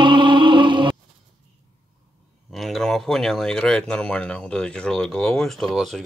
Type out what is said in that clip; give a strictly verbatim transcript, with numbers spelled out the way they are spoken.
На граммофоне она играет нормально. Вот этой тяжелой головой сто двадцать.